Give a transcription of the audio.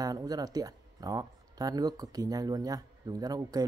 Cũng rất là tiện. Đó, thoát nước cực kỳ nhanh luôn nhá, dùng rất là ok.